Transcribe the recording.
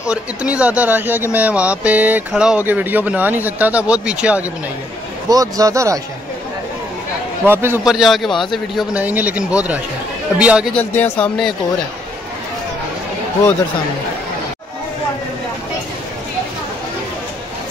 और इतनी ज़्यादा रश है कि मैं वहाँ पे खड़ा होकर वीडियो बना नहीं सकता था, बहुत पीछे आके बनाई है, बहुत ज़्यादा रश है। वापस ऊपर जाके वहाँ से वीडियो बनाएंगे, लेकिन बहुत रश है। अभी आगे चलते हैं, सामने एक और है, वो उधर सामने।